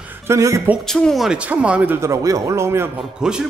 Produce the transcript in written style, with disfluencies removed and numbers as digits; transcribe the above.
저는 여기 복층 공간이 참 마음에 들더라고요. 올라오면 바로 거실.